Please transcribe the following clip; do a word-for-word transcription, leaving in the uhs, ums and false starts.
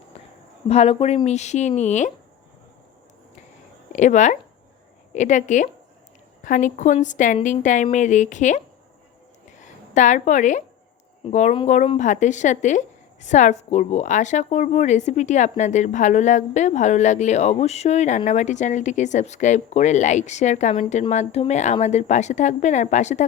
ভালো করে মিশিয়ে নিয়ে এবার এটাকে খানিকক্ষণ স্ট্যান্ডিং টাইমে রেখে তারপরে গরম গরম ভাতের সাথে সার্ভ করব। আশা করব রেসিপিটি আপনাদের ভালো লাগবে। ভালো লাগলে অবশ্যই রান্নাবাটি চ্যানেলটিকে সাবস্ক্রাইব করে লাইক, শেয়ার, কমেন্টের মাধ্যমে আমাদের পাশে থাকবেন। আর পাশে থাকা।